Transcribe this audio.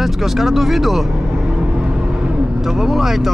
Porque os caras duvidou. Então vamos lá, então.